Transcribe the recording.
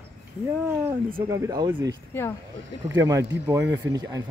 Ja, und sogar mit Aussicht. Ja. Guck dir mal, die Bäume finde ich einfach.